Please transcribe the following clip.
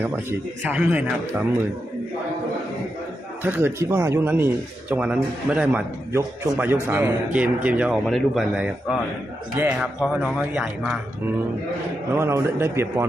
ครับอาชีพ 30,000ครับ 30,000ถ้าเกิดคิดว่ายกนั้นนี่จังหวะนั้นไม่ได้หมัดยกช่วงปลายยกสามเกมจะออกมาในรูปแบบไหนครับ ก็แย่ครับ เพราะน้องเขาใหญ่มาก แม้ว่าเราได้เปรียบปอน